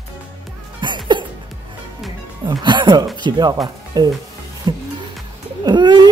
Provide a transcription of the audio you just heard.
ฉีดไม่ออกว่ะเออ